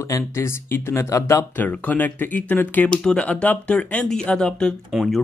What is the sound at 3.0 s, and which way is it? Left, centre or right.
Speech, left.